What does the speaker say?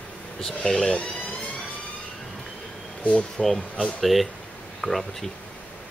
Is a pale ale. Poured from out there, gravity.